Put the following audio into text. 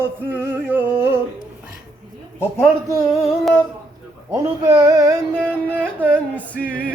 Bakıyor. Kopardılar onu benden nedensiz.